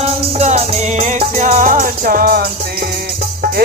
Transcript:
నిత్య శాంతి.